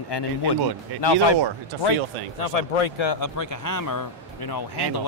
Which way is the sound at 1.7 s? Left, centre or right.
Right.